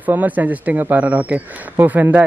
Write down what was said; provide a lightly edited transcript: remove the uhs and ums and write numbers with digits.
Performance ഞാൻ just ഇങ്ങനെ പറഞ്ഞു. ഓക്കെ, ഓഫ് എന്താ.